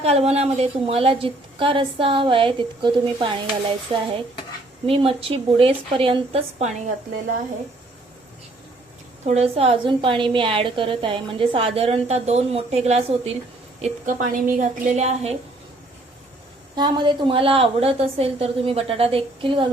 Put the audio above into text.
कालवणामध्ये तुम्हाला जितका रस्सा हवा आहे तितकं तुम्ही पाणी घालायचं आहे. मी मच्छी बुडेसपर्यंतच पाणी घातलेलं आहे. थोडंसं अजून पाणी मी ॲड करत आहे, म्हणजे साधारणतः 2 मोठे ग्लास होतील इतकं पाणी मी घातलेले आहे. ह्यामध्ये तुम्हाला आवडत असेल तर तुम्ही बटाटा देखील घालू.